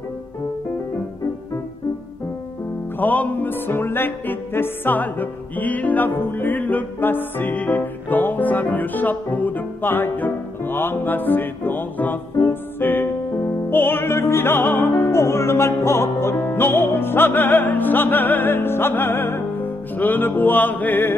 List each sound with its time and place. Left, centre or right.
3.0 s music: centre